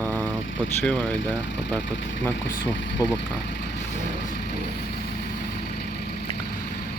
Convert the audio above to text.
Подшива йде отак от на косу по боках.